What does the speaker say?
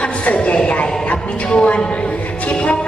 คอนเสิร์ตใหญ่ ๆ นับไม่ถ้วน ที่พวก